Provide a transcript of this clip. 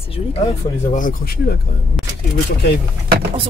C'est joli quand même. Ah, faut les avoir accrochés là quand même. C'est une voiture qui arrive. On s'en